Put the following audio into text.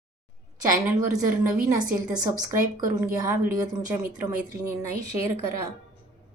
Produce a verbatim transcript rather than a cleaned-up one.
चॅनलवर जर नवीन असेल तर सबस्क्राईब करून घ्या. हा व्हिडिओ तुमच्या मित्रमैत्रिणींनाही शेअर करा.